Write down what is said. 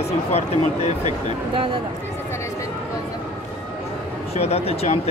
Sunt foarte multe efecte. Da. Să-ți alegi pentru poză. Și odată ce am